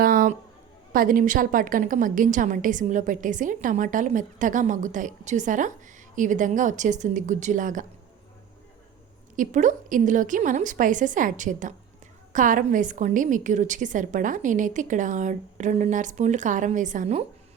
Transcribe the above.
10 నిమిషాల పాటు కనుక మగ్గించామంటే సిమ్లో పెట్టేసి టమాటాలు మెత్తగా మగ్గుతాయి. చూసారా, ఈ విధంగా వచ్చేస్తుంది గుజ్జులాగా. ఇప్పుడు ఇందులోకి మనం స్పైసెస్ యాడ్ చేద్దాం. కారం వేసుకోండి మీకు రుచికి సరిపడా. నేనైతే ఇక్కడ 2.5 స్పూన్లు కారం వేసాను.